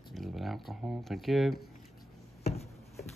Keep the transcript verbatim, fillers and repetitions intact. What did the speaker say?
A little bit of alcohol, thank you.